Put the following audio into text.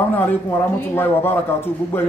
Assalamu alaikum warahmatullahi wabarakatuh. Gbogbo.